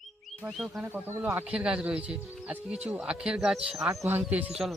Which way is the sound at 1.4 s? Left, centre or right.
Centre.